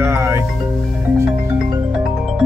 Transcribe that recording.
Die.